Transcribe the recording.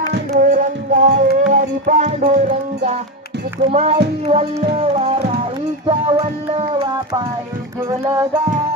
पांडुरंगा, ओ हरी पांडुरंगा, कुमारी वल्लवा राईच्या वल्लवा पायी जीवलगा.